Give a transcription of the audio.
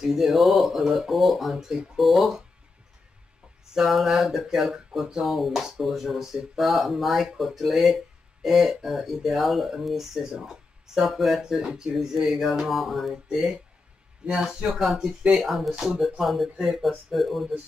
Vidéo, le haut en tricot. Ça a l'air de quelques cotons ou viscose, je ne sais pas. Maille côtelée est idéal mi-saison. Ça peut être utilisé également en été. Bien sûr, quand il fait en dessous de 30 degrés, parce que au-dessus